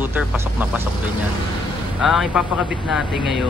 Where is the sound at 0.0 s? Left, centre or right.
Centre.